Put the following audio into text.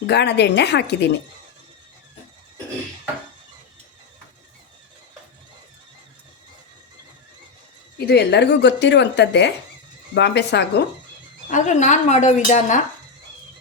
ಗಾಣದ ಎಣ್ಣೆ ಹಾಕಿದ್ದೀನಿ. ಇದು ಎಲ್ಲರಿಗೂ ಗೊತ್ತಿರುವಂಥದ್ದೇ ಬಾಂಬೆ ಸಾಗು. ಆದರೂ ನಾನು ಮಾಡೋ ವಿಧಾನ.